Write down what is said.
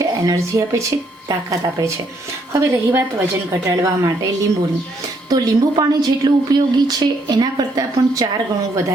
Energy આપે છે, તાકાત આપે છે. હવે રહી વાત વજન ઘટાડવા માટે લીંબુની, તો લીંબુ પાણી જેટલું ઉપયોગી છે એના કરતાં પણ 4 ગણું વધારે.